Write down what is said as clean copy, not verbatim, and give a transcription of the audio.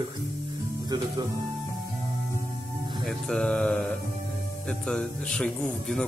Вот это кто? Это Шойгу в бинокль.